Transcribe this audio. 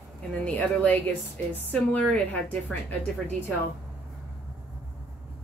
And then the other leg is similar. It had a different detail.